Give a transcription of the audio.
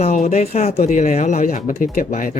เราได้ค่าตัวนี้แล้วเราอยากบันทึกเก็บไว้นะ